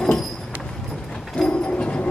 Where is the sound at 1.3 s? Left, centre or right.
Centre.